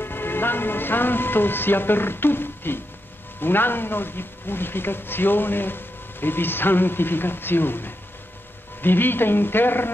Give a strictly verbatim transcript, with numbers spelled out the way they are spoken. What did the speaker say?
L'anno santo sia per tutti un anno di purificazione e di santificazione, di vita interna.